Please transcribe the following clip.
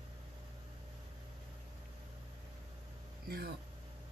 Now,